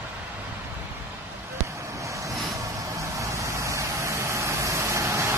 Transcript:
(no speech)